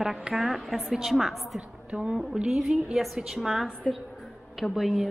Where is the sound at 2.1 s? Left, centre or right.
Centre.